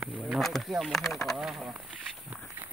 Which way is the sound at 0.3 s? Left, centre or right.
Centre.